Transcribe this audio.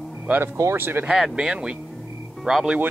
But of course, if it had been, we probably would.